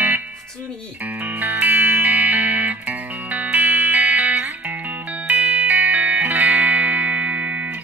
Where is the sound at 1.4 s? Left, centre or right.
Right.